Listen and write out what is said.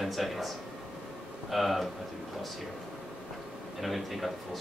10 seconds. I have to do plus here. And I'm going to take out the full